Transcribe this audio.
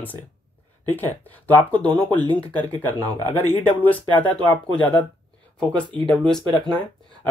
से, ठीक है। तो आपको दोनों को लिंक करके करना होगा। अगर EWS पे आता है तो आपको ज़्यादा फोकस EWS पे रखना है।